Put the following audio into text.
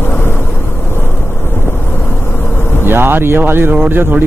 यार ये वाली रोड जो थोड़ी।